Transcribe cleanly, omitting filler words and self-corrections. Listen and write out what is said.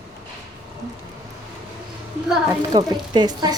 పట్టుకో, పిక్.